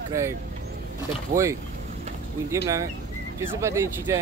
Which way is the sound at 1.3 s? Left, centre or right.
Right.